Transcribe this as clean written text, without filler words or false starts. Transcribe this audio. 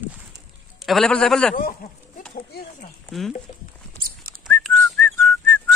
এফালে, এফালে যা, এফালে যা।